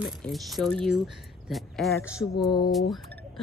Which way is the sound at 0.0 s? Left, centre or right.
Centre.